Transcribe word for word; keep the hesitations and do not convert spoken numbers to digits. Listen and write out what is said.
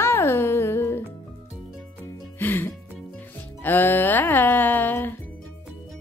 Oh. Oh.